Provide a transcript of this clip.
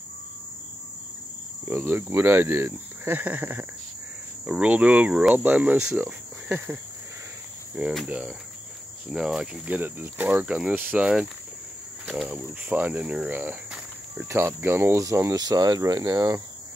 Well, look what I did. I rolled over all by myself. And so now I can get at this bark on this side. We're finding her top gunnels on this side right now.